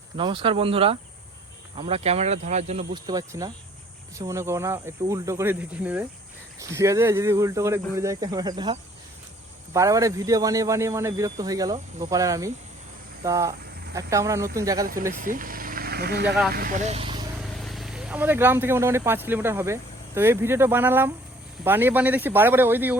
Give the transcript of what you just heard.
নমস্কার বন্ধুরা, আমরা ক্যামেরাটা ধরার জন্য বুঝতে পারছি না, কিছু মনে করো না, একটু উল্টো করে দেখে নেবে, ঠিক আছে? যদি উল্টো করে ঘুরে যায় ক্যামেরাটা। বারে বারে ভিডিও বানিয়ে বানিয়ে মানে বিরক্ত হয়ে গেল গোপাল আর আমি। তা একটা আমরা নতুন জায়গাতে চলে এসেছি। নতুন জায়গায় আসার পরে আমাদের গ্রাম থেকে মোটামুটি 5 কিলোমিটার হবে। তো এই ভিডিওটা বানালাম, বানিয়ে বানিয়ে দেখছি বারে বারে ওইদিকে।